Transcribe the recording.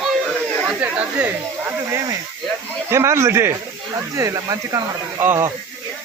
ఏం మేనలే. మంచి కనబడుతుంది. ఆహా.